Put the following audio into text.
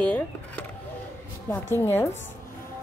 Here, nothing else.